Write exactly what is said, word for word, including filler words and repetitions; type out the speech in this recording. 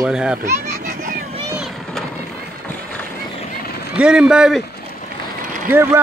What happened? Get him, baby. Get right.